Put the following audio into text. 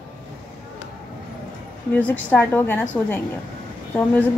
Music start हो गया ना, सो जाएंगे। तो म्यूज़िक।